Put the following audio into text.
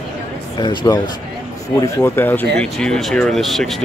As well as 44,000 BTUs here in this 16.